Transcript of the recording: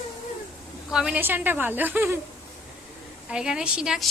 কম্বিনেশনটা ভালো। আর এখানে।